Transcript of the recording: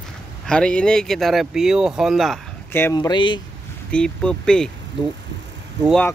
Hari ini kita review Honda Camry tipe P 2.